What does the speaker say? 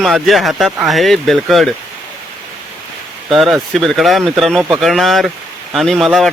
माझ्या हातात आहे बेलकड. तर अशी बेलकडा मित्रांनो पकडणार आणि मला.